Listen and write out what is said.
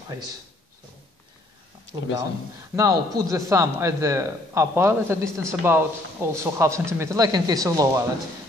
Eyes. So, look down. Now put the thumb at the upper eyelid at distance about also half centimeter, like in case of lower eyelid.